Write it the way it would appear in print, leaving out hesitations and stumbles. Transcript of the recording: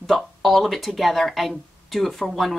all of it together and do it for one.